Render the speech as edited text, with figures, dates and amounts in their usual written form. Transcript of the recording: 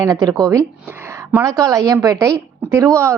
Thirukkovil, Manakkal Ayyampettai, Thiruvarur.